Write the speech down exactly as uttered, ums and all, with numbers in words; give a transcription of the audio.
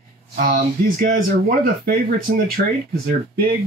Um, these guys are one of the favorites in the trade because they're big.